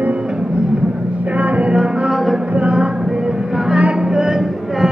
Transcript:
Shouted all across this I could.